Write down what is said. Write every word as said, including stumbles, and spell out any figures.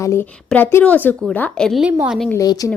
ప్రతిరోజు కూడా early morning లేచిన.